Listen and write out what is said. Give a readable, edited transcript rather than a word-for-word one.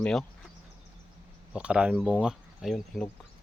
Oh. Pakaraming bunga. Ayun, hinog.